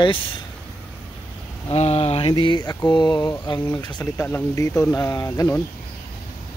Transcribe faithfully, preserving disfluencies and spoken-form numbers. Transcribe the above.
Guys, uh, hindi ako ang nagsasalita lang dito na ganun.